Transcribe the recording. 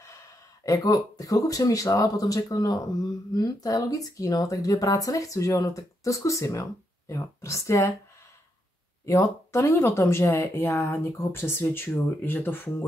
Jako chvilku přemýšlel a potom řekl, no, to je logický, no, tak dvě práce nechci, že jo, no, tak to zkusím, jo. Jo, prostě, jo, to není o tom, že já někoho přesvědčuju, že to funguje.